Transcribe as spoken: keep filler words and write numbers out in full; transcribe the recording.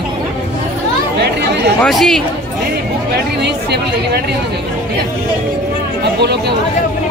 Battery मौसी। नहीं नहीं, बैटरी नहीं, स्टेबल लेगी बैटरी हमें दे दो, ठीक है? अब बोलो क्या बोलो।